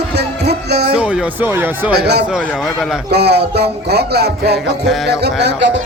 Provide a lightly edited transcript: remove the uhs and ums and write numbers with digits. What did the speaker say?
เป็นชุดเลย สู้อยู่สู้อยู่สู้อยู่สู้อยู่ไม่เป็นไร ก็ต้องขอกราบขอบพระคุณนะครับนะกรรม